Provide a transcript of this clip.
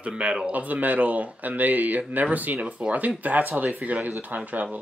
The metal. Of the metal, and they have never seen it before. I think that's how they figured out he was a time traveler.